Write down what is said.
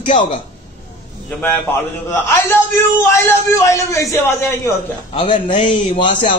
क्या होगा? जब मैं पहाड़ पे जाऊंगा, I love you, I love you, I love you, ऐसी आवाजें आएंगी और क्या। अबे नहीं, वहां से।